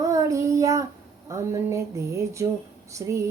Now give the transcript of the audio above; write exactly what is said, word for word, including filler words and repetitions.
મળ્યા, અમને દેજો શ્રી.